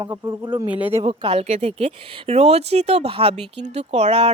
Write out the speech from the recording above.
কাপড়গুলো মেলে দেবো কালকে থেকে। রোজই তো ভাবি, কিন্তু করা।